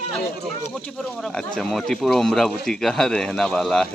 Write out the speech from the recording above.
मोतीपुर। अच्छा, मोतीपुर उमरावती का रहना वाला है।